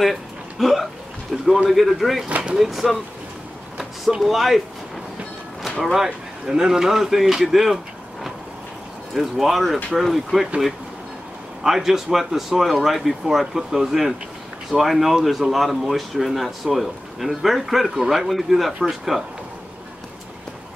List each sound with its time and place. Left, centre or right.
0.0 s speech: centre
2.2 s a sound: right
2.5 s speech: centre
3.7 s vehicle: centre
4.2 s speech: centre
5.8 s speech: centre
6.0 s speech: centre
11.6 s speech: centre